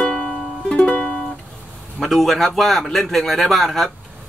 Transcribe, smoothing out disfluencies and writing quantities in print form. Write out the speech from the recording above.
มาดูกันครับว่ามันเล่นเพลงอะไรได้บ้างนะครับ